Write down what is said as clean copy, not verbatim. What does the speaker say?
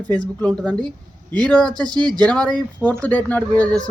ఫేస్బుక్లో ఉంటుందండి. ఈ రోజు వచ్చేసి జనవరి 4th date నాడు వీడియో చేస్తున్నాం.